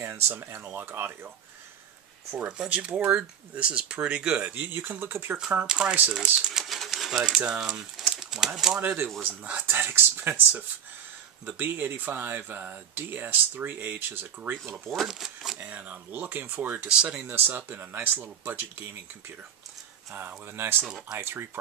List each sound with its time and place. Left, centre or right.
0.3 s speech: right
2.3 s speech: centre; by 5.4 s right
5.7 s speech: centre
6.6 s speech: centre
8.8 s speech: right
14.9 s speech: centre
15.6 s speech: right
20.8 s speech: centre
21.2 s speech: right